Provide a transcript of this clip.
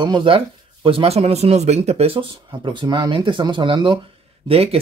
Podemos dar pues más o menos unos 20 pesos aproximadamente. Estamos hablando de que